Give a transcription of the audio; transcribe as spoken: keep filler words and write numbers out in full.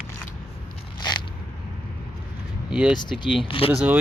Є такий бризговик.